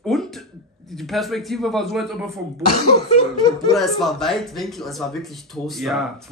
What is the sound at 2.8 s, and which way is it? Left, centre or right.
Cough, left.